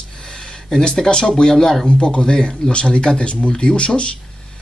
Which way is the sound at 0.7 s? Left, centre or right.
Centre.